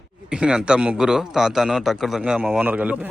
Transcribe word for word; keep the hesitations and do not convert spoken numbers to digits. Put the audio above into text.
ఇంకంతా ముగ్గురు, తాతను టక్కర్ దొంగ మా ఓనర్ కలిపి.